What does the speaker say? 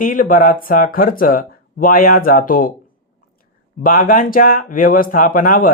बराचसा खर्च वाया जातो. बागांच्या व्यवस्थापनावर.